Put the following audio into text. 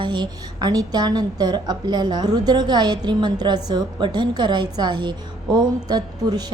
आहे आणि त्यानंतर आपल्याला रुद्र गायत्री मंत्राचं पठण करायचं आहे. ओम तत्पुरुष.